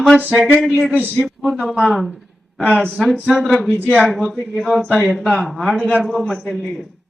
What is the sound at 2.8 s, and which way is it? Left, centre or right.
Speech, centre.